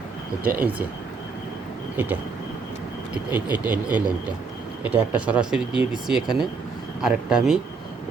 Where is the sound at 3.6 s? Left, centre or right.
Centre.